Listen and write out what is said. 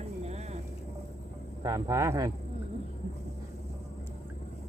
สามพาหัน